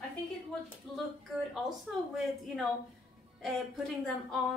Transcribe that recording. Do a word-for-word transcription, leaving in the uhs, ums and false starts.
I think it would look good also with, you know, uh, putting them on.